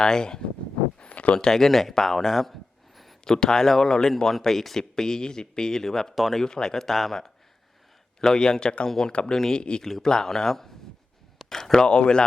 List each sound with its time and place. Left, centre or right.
0.0 s speech: left
1.1 s a sound: left
1.4 s speech: centre
1.7 s a sound: centre
3.2 s speech: centre
4.8 s speech: left
8.2 s speech: left
9.6 s speech: left
9.8 s speech: centre
11.3 s a sound: centre
11.7 s speech: left